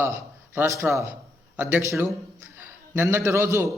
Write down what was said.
రాష్ట్ర అధ్యక్షుడు. నిన్నటి రోజు.